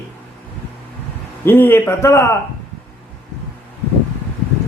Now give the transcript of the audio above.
ఇది పెద్దల.